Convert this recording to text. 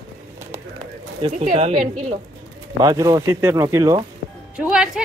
140 kilo. બાજરો 70 નો kilo. જુવાર છે.